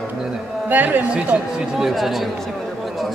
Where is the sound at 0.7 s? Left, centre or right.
Right.